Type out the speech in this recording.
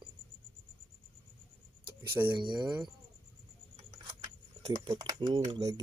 Tapi sayangnya tripodku lagi.